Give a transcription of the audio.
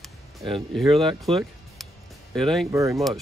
And you hear that click? It ain't very much.